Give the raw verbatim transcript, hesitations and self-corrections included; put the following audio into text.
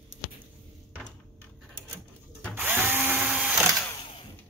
(no speech)